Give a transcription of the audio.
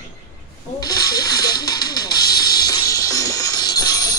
我都寫字有啲。